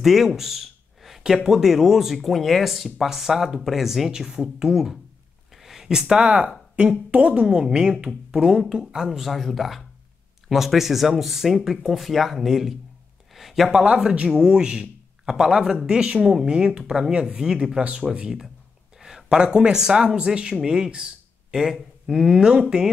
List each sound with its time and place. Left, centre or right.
0.0 s speech: centre
5.6 s a sound: centre
5.9 s speech: centre
6.2 s a woman's voice: right
7.4 s speech: centre
13.3 s a sound: centre
13.7 s speech: right
22.0 s speech: centre